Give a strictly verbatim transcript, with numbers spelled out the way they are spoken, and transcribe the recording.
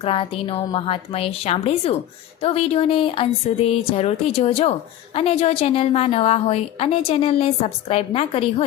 સંક્રાંતિનો મહાત્મય સાંભળીશું. તો વિડીયોને અંત સુધી જરૂરથી જોજો અને જો ચેનલમાં નવા હોય અને ચેનલને સબસ્ક્રાઈબ ના કરી હોય.